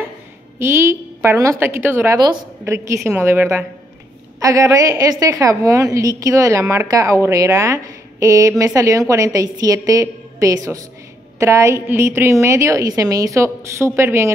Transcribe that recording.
Y para unos taquitos dorados, riquísimo, de verdad. Agarré este jabón líquido de la marca Aurrera. Me salió en 47 pesos. Trae litro y medio y se me hizo súper bien.